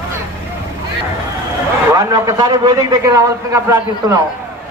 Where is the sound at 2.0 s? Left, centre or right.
Centre.